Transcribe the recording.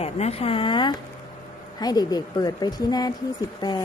นะคะ ให้เด็กๆเปิดไปที่หน้าที่